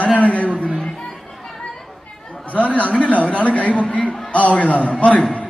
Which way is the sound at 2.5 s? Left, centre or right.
Left.